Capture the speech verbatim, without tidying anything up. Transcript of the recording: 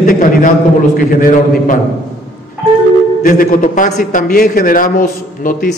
Calidad como los que genera Hornipal. Desde Cotopaxi también generamos noticias.